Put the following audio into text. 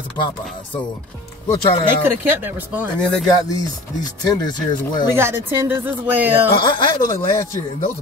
Popeyes. So we'll try that out. They could have kept that response. And then they got these tenders here as well. We got the tenders as well. Yeah, I had those like last year, and those are